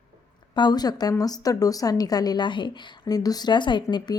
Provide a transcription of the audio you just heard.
पाहू शकताय, मस्त डोसा निघालेला आहे आणि दुसऱ्या साईडने.